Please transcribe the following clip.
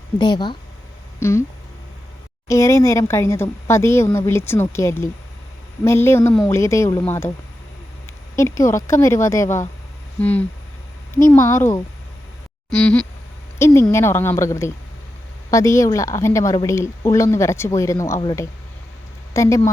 ദേവാ. ഏറെ നേരം കഴിഞ്ഞതും പതിയെ ഒന്ന് വിളിച്ചു നോക്കിയ അല്ലി. മെല്ലെ ഒന്ന് മൂളിയതേയുള്ളൂ മാധവ്. എനിക്ക് ഉറക്കം വരുവാ ദേവാ. നീ മാറുമോ? ഇന്നിങ്ങനെ ഉറങ്ങാം പ്രകൃതി. പതിയെയുള്ള അവന്റെ മറുപടിയിൽ ഉള്ളൊന്ന് വിറച്ചുപോയിരുന്നു അവളുടെ. തന്റെ.